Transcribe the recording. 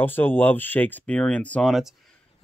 I also love Shakespearean sonnets.